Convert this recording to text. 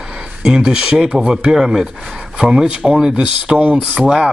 in the shape of a pyramid, from which only the stone slab.